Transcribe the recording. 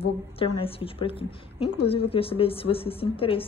Vou terminar esse vídeo por aqui. Inclusive, eu queria saber se vocês têm interesse.